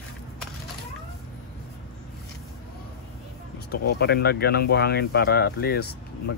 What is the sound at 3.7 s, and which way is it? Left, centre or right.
Speech, left.